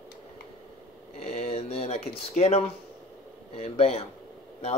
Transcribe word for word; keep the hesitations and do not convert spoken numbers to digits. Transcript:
And then I can skin them, and bam. Now